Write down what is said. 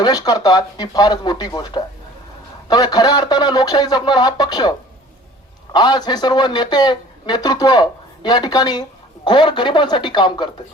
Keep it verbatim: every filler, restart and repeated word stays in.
प्रवेश करतात, ही फारच मोठी गोष्ट आहे. त्यामुळे खऱ्या अर्थानं लोकशाही जपणारा हा पक्ष आज हे सर्व नेते, नेतृत्व या ठिकाणी गोर गरिबांसाठी काम करते.